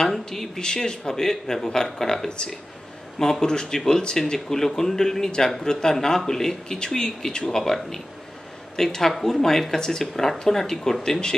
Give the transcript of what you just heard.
স্থানটি বিশেষভাবে ব্যবহার করা হয়েছে। মহাপুরুষজি বলছেন যে কুলকুণ্ডলিনী জাগ্রতা না হলে কিছুই কিছু হবার নেই। তাই ঠাকুর মায়ের কাছে যে প্রার্থনাটি করতেন সেই